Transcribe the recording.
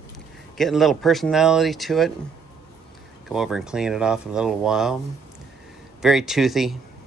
Getting a little personality to it. Come over and clean it off in a little while. Very toothy.